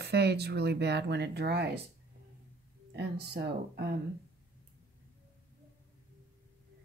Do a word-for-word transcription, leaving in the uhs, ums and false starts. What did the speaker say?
Fades really bad when it dries. And so, um,